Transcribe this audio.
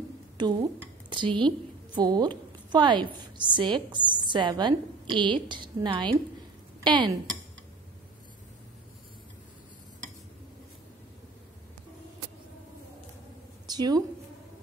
2, 3, 4, 5, 6, 7, 8, 9, 10. 2.